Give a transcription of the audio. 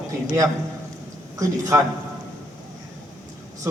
พรีเมียม ขึ้นอีกขั้น